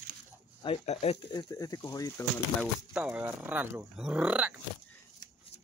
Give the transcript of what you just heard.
Ay, este cojollito me gustaba agarrarlo.